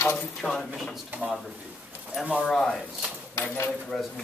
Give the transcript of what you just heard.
Positron emissions tomography, MRIs, magnetic resonance.